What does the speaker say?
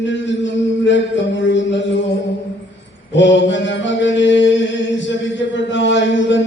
നിന്നും രക്തമൊഴുകുന്നല്ലോ. ഓമന മകനെ, ശപിക്കപ്പെട്ട യൂദൻ.